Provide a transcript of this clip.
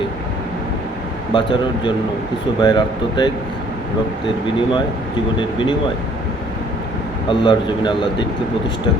বাঁচানোর জন্য কিছু ভাইয়ের আত্মত্যাগ, রক্তের বিনিময়, জীবনের বিনিময় আল্লাহর জমিনে আল্লাহর দিনকে প্রতিষ্ঠা।